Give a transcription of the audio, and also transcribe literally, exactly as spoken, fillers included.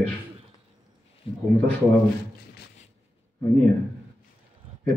Комната славы. Не.